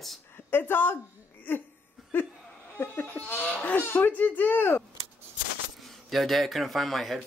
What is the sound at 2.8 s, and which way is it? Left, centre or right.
Speech, left.